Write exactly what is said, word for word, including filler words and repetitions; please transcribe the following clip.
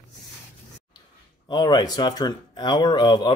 All right, so after an hour of